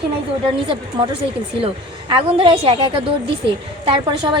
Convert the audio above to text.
নাই যে ওটার নিচে মোটরসাইকেল ছিল। আগুন ধরে এসে একা একা দৌড় দিছে। তারপরে সবাই।